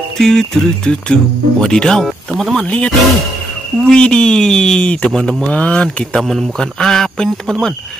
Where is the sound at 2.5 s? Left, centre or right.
Left.